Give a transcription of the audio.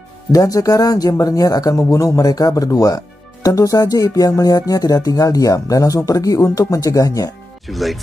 Dan sekarang James berniat akan membunuh mereka berdua. Tentu saja Ip yang melihatnya tidak tinggal diam dan langsung pergi untuk mencegahnya. Too late.